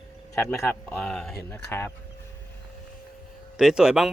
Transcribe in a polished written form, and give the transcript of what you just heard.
ชัดไหมครับเห็นนะครับ สวยๆบาง